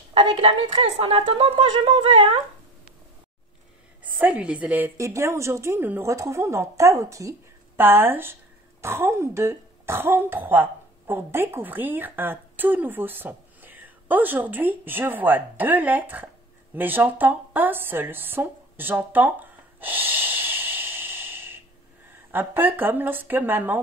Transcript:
Avec la maîtresse. En attendant, moi je m'en vais, hein. Salut les élèves. Eh bien aujourd'hui, nous nous retrouvons dans Taoki, page 32-33, pour découvrir un tout nouveau son. Aujourd'hui, je vois deux lettres, mais j'entends un seul son. J'entends chut. Un peu comme lorsque maman